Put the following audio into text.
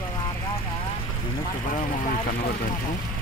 నేను సుబ్రహ్మణ్యం కనబడుతుంది.